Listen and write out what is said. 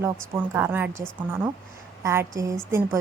ఒక స్పూన్ కారం యాడ్ చేసుకున్నాను. యాడ్ చేసి దీన్ని